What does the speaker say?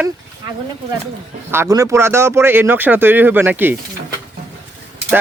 আগুনে পোড়া দেবো। আগুনে পোড়া দেওয়ার পরে এই নকশাটা তৈরি হবে নাকি?